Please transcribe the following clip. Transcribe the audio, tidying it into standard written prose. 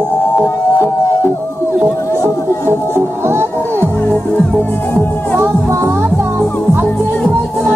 Молодцы! Лампада. Оценивается.